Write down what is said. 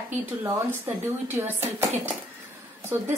Happy to launch the do-it-yourself kit. So this